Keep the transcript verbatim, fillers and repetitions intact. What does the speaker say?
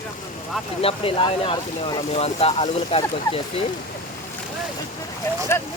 చిన్నప్పుడు ఇలాగనే ఆడుకునే వాళ్ళం మేమంతా అలుగుల కాడికి వచ్చేసి.